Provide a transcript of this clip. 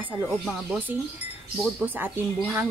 Sa loob mga bossing, bukod po sa ating buhangin.